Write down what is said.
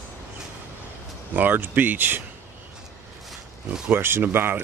Large beach, no question about it.